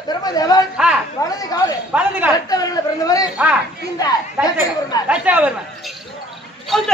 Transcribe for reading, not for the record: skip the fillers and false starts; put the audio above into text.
பிரம்மதேவன் வலது கால் வலது கால் பிறந்தவர் இந்த தட்சகபெருமான். அந்த.